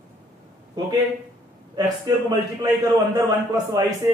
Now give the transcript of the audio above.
Okay, x square को multiply करो अंदर 1 प्लस वाई से।